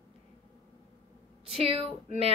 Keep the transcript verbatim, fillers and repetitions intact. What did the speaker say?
Two